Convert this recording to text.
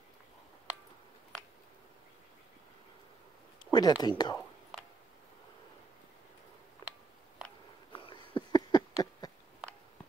Where'd that thing go?